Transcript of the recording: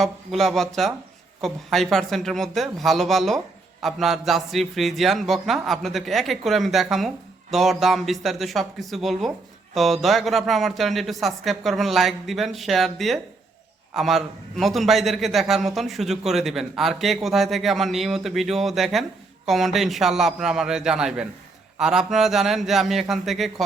সবগুলা বাচ্চা খুব হাই পার্সেন্টের মধ্যে ভালো ভালো আপনার জার্সি ফ্রিজিয়ান বকনা। আপনাদেরকে এক এক করে আমি দেখামু, দর দাম বিস্তারিত সব কিছু বলবো। তো দয়া করে আপনারা আমার চ্যানেলটি একটু সাবস্ক্রাইব করবেন, লাইক দিবেন, শেয়ার দিয়ে আমার নতুন ভাইদেরকে দেখার মতন সুযোগ করে দিবেন। আর কে কোথায় থেকে আমার নিয়মিত ভিডিও দেখেন কমেন্টে ইনশাআল্লাহ আপনারা আমার জানাইবেন। আর আপনারা জানেন যে আমি এখান থেকে।